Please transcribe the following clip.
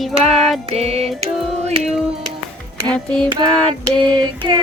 Birthday to you, happy birthday.